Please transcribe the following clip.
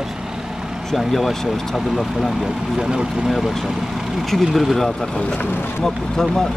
Şu an yavaş yavaş çadırlar falan geldi. Düzene oturmaya başladı. 2 gündür bir rahata kavuştum. Ama kurtarma